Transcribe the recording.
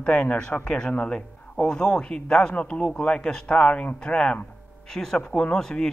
Containers occasionally, although he does not look like a starving tramp. Šis apkūnus.